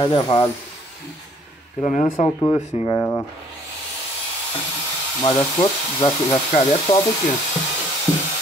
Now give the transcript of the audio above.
Elevado. Pelo menos essa altura assim, galera. Mas já ficaria top aqui.